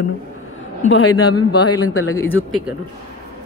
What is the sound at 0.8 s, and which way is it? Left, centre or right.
Speech, left.